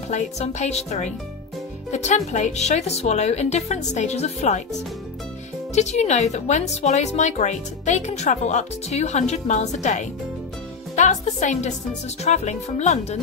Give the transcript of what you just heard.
Templates on page 3. The templates show the swallow in different stages of flight. Did you know that when swallows migrate, they can travel up to 200 miles a day? That's the same distance as travelling from London.